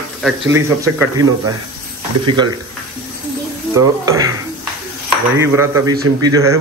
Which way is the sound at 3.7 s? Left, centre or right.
Centre.